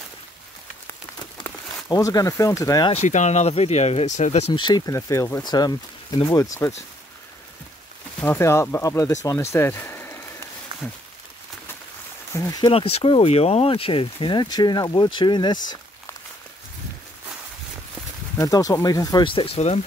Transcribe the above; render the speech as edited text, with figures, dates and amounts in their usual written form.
I wasn't going to film today. I actually done another video. There's some sheep in the field, but in the woods, but I think I'll upload this one instead. You're like a squirrel, you are, aren't you? You know, chewing up wood, chewing this. And the dogs want me to throw sticks for them.